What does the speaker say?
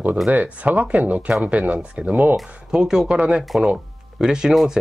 ことで、佐賀県のキャンペーンなんですけども、東京からね、この嬉野温泉。